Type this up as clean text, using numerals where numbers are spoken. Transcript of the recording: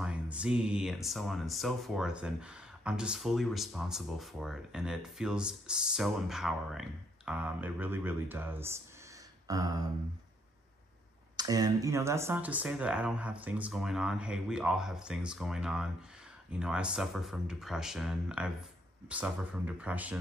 Y, and Z, and so on and so forth. And I'm just fully responsible for it. And it feels so empowering. It really, really does. And, you know, that's not to say that I don't have things going on. Hey, we all have things going on. You know, I suffer from depression. I've suffered from depression.